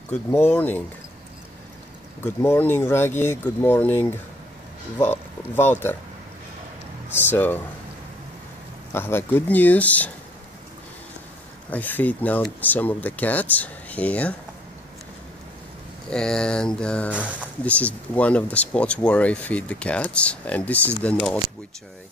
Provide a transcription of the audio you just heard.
Good morning. Good morning, Raggy. Good morning, Wouter. So, I have a good news. I feed now some of the cats here. And this is one of the spots where I feed the cats. And this is the note which I